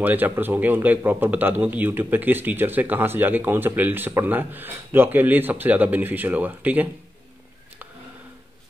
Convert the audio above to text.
वाले चैप्टर्स होंगे उनका एक प्रॉपर बता दूंगा कि यूट्यूब पे किस टीचर से कहाँ से जाके कौन से प्लेलिस्ट से पढ़ना है जो आपके लिए सबसे ज़्यादा बेनिफिशियल होगा, ठीक है।